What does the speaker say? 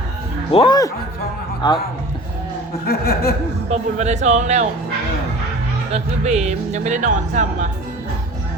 โอ้ย เอา ป้าบุญมาได้ซองแล้ว ก็คือเบมยังไม่ได้นอนซ้ำว่ะ